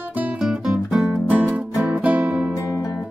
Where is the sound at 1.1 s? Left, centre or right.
Right.